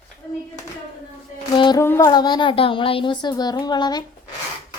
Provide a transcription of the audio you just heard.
വെറും വളവനാട്ടോ നമ്മളെ ഐനൂസ്, വെറും വളവൻ.